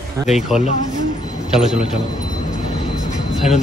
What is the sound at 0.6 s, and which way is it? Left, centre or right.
Speech, centre.